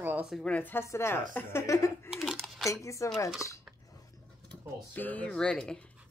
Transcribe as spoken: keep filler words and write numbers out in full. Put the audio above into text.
So we're gonna test it out. Test it out, yeah. Thank you so much. Full Be service. ready.